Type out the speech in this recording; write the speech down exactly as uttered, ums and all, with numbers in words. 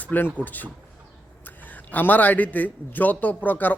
Explain করছি। আমার আইডিতে যত প্রকার।